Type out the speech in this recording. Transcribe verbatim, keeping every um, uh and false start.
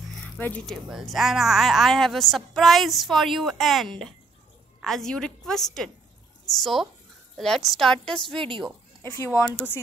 Vegetables. And I, I have a surprise for you, and as you requested. So let's start this video. If you want to see